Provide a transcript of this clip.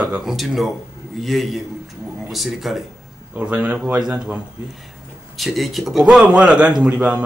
Nti no ye mu busirikale. Oluvannyuma nekuwayiza nti wamukubye oba mwalaga nti muli b'amaanyi.